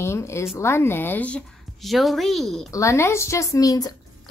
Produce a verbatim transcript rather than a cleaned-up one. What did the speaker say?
Name is Laneige Jolie. Laneige just means